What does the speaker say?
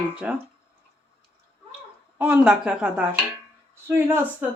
10 dakika kadar suyla ısıt.